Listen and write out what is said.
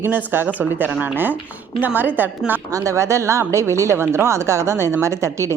பிகினர்ஸ்க்காக சொல்லித்தரேன் நான். இந்த மாதிரி தட்டினா அந்த விதெல்லாம் அப்படியே வெளியில் வந்துடும். அதுக்காக தான் இந்த மாதிரி தட்டிடுங்க.